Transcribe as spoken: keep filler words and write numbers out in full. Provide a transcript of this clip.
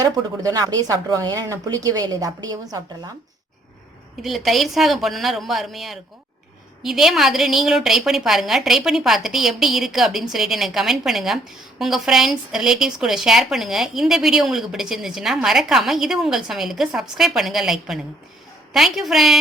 போட்டு கொடுத்தோன்னா அப்படியே சாப்பிட்ருவாங்க. ஏன்னா என்ன புளிக்கவே இல்லை, இது அப்படியேவும் சாப்பிட்றலாம். இதில் தயிர் சாதம் பண்ணோன்னா ரொம்ப அருமையாக இருக்கும். இதே மாதிரி நீங்களும் ட்ரை பண்ணி பாருங்கள். ட்ரை பண்ணி பார்த்துட்டு எப்படி இருக்குது அப்படின்னு சொல்லிட்டு எனக்கு கமெண்ட் பண்ணுங்கள். உங்கள் ஃப்ரெண்ட்ஸ், ரிலேட்டிவ்ஸ் கூட ஷேர் பண்ணுங்கள். இந்த வீடியோ உங்களுக்கு பிடிச்சிருந்துச்சுன்னா மறக்காமல் இது உங்கள் சமையலுக்கு சப்ஸ்கிரைப் பண்ணுங்கள், லைக் பண்ணுங்கள். Thank you friends.